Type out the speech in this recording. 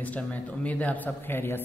में। तो उम्मीद है आप सब खैरियत।